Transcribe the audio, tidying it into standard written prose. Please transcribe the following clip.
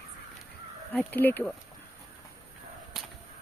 ആറ്റിലേക്ക് പോകാം.